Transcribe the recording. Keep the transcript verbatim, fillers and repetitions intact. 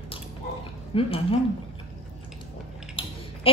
Mm, anghang.